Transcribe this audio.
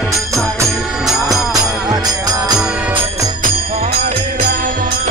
Krishna Krishna, Hare Hare.